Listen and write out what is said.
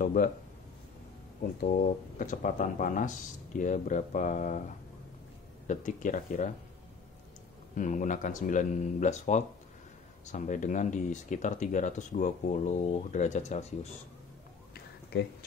Coba untuk kecepatan panas dia berapa detik kira-kira, menggunakan 19 volt sampai dengan di sekitar 320 derajat Celcius. Oke.